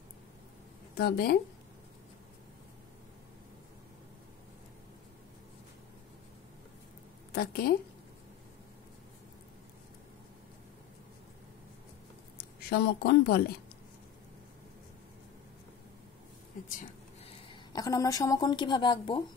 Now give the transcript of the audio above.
তবে তাকে সমকোণ বলে। আচ্ছা, এখন আমরা সমকোণ কিভাবে আঁকবো?